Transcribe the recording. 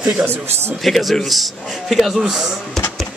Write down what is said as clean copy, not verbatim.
Pegasus. Pegasus. Pegasus.